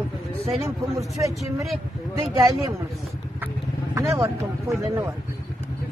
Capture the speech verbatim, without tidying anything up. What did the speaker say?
سلیم په مرچو چې مري، دوی ډالې مري، نه ورکوم، پوله نه ورکوم.